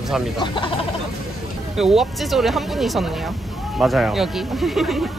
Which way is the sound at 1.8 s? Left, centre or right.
Centre.